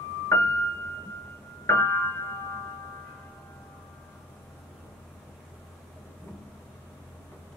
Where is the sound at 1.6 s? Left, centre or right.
Left.